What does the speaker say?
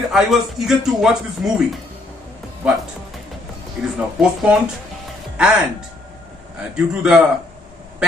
I was eager to watch this movie, but it is now postponed, and due to the